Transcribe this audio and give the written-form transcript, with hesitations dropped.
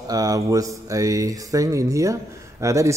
with a thing in here. That is